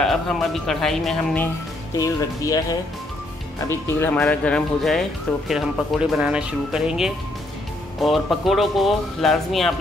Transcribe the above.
अब हम अभी कढ़ाई में हमने तेल रख दिया है। अभी तेल हमारा गर्म हो जाए तो फिर हम पकोड़े बनाना शुरू करेंगे। और पकोड़ों को लाजमी आप।